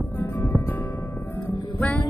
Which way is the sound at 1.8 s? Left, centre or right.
Centre.